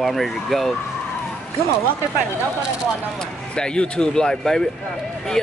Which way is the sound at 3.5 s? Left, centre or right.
Centre.